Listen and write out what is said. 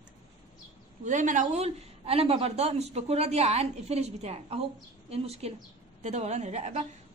ودايما أقول أنا ما برضى، مش بكون راضية عن ال finish بتاعي. اهو إيه المشكلة؟ ده دوران الرقبة.